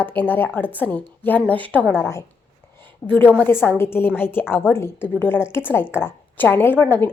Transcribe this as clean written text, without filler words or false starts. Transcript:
येणाऱ्या अडचणी या नष्ट होणार आहे. व्हिडिओमध्ये सांगितलेली माहिती आवडली तर व्हिडिओला नक्कीच लाईक करा. चॅनेलवर नवीन.